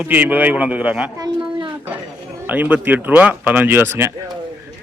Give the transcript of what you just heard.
150 ரூபாய்க்கு கொண்டாந்துருக்குறாங்க. 58 ரூபா 15 காசுங்க.